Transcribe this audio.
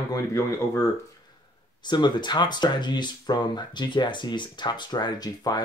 I'm going to be going over some of the top strategies from GKIC's top strategy file.